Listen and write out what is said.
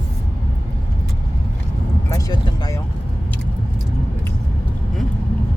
맛이 어떤가요? 응?